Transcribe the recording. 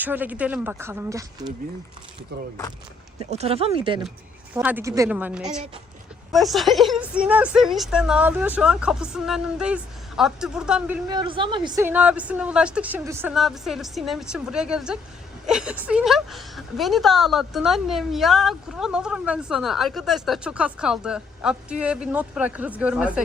Şöyle gidelim bakalım, gel. Şöyle bir şu tarafa gidelim. O tarafa mı gidelim? Hadi gidelim anneciğim. Evet. Arkadaşlar, Elif Sinem sevinçten ağlıyor. Şu an kapısının önündeyiz. Abdü buradan bilmiyoruz ama Hüseyin abisine ulaştık. Şimdi Hüseyin abisi Elif Sinem için buraya gelecek. Elif Sinem, beni de ağlattın annem ya. Kurban olurum ben sana. Arkadaşlar, çok az kaldı. Abdü'ye bir not bırakırız görmesek.